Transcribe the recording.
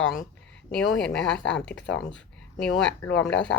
32 นิ้วเห็นไหมคะ32 นิ้วอะรวมแล้ว